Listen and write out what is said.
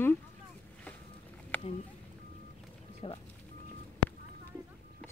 Coba.